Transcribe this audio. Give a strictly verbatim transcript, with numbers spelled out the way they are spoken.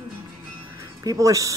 People are